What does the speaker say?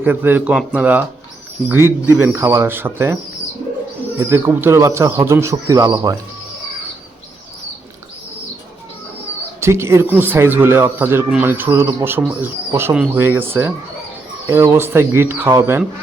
ক্ষেত্রে এরকম আপনারা গ্রিড দিবেন খাবারের সাথে, এতে কবুতরের বাচ্চার হজম শক্তি ভালো হয়। ঠিক এরকম সাইজ হলে, অর্থাৎ যেরকম মানে ছোটো ছোটো পশম পশম হয়ে গেছে, এই অবস্থায় গ্রিড খাওয়াবেন।